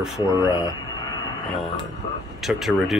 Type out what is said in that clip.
For to reduce.